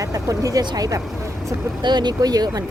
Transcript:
แต่คนที่จะใช้แบบสกูตเตอร์นี่ก็เยอะเหมือน